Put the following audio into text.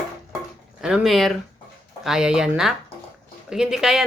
Ano, Mer? Kaya yan, nak? Pag hindi kaya,